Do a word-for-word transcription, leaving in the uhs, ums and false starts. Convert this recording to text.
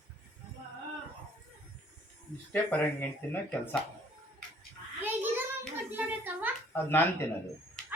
ಇಷ್ಟೇ ಪರಂಗಿ ತಿನ್ನೋ ಕೆಲಸ. ಇದನ್ನು ಕಟ್ ಮಾಡ್ಬೇಕಲ್ವಾ? ಅದು ನಾನು ತಿನ್ನೋದು.